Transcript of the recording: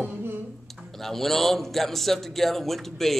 And I went on, got myself together, went to bed.